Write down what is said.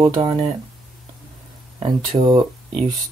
Hold on it until you